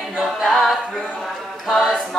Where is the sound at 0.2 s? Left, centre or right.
Centre.